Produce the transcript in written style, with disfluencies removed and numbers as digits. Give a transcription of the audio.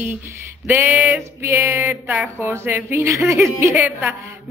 Despierta, Josefina, despierta.